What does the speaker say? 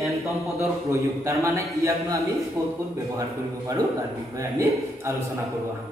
এনতম পদৰ প্ৰয়োগ, তাৰমানে ইয়াকনো আমি ক'ত ক'ত ব্যৱহাৰ কৰিব পাৰোঁ, তাৰ বিষয়ে আমি আলোচনা কৰোঁ আহা।